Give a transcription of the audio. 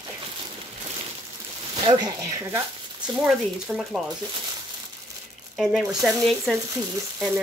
Okay, I got some more of these from my closet. And they were 78 cents a piece, and